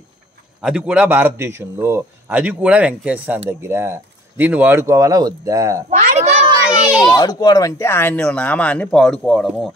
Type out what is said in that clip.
అది కూడా భారతదేశంలో, అది కూడా వెంకటేశ్వర స్వామి దగ్గర. దీన్ని వాడుకోవాలా వద్దా? వాడుకోవడం అంటే ఆయన నామాన్ని పాడుకోవడము.